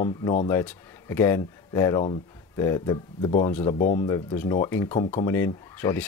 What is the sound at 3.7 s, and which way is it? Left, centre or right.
Speech, left.